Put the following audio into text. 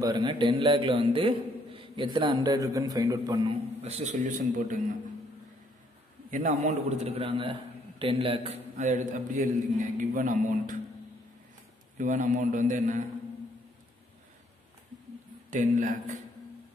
பாருங்கள், 10 லேக்கில் வந்து எத்தனை ஹண்ட்ரட் இருக்குன்னு ஃபைண்ட் அவுட் பண்ணணும். ஃபஸ்ட்டு சொல்யூஷன் போட்டுங்க. என்ன அமௌண்ட் கொடுத்துருக்குறாங்க? 10 லேக். அதை எடுத்து அப்படியே எழுதிங்க. Given amount வந்து என்ன? 10 லேக்.